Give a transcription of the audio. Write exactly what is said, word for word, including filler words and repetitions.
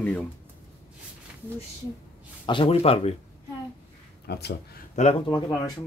নিয়ম। বুঝছি। আশা করি পারবে। হ্যাঁ। আচ্ছা, তাহলে এখন তোমাকে পারমিশন।